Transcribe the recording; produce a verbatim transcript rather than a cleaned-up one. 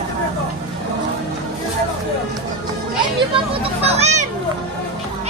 Eh, di pa putok daw, em!